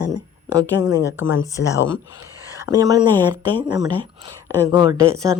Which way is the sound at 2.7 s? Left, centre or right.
Centre.